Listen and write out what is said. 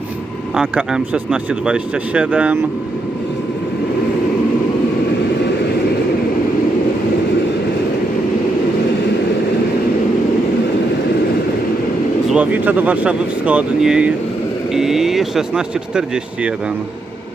AKM 1627. Z Łowicza do Warszawy Wschodniej i 1641.